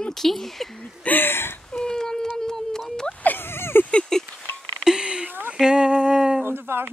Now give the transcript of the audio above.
Hej. Odważny.